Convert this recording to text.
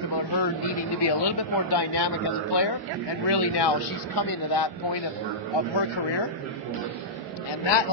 About her needing to be a little bit more dynamic as a player, and really now she's coming to that point of her career. And that